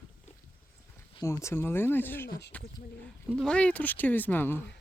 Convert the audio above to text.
О, це малина чи що? Наша тут малина. Ну, давай її трошки візьмемо.